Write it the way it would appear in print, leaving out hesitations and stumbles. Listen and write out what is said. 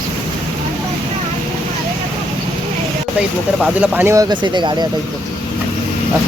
आता इथनं तर बाजूला पाणी बघा कसं येते गाडी आता इथं. असं.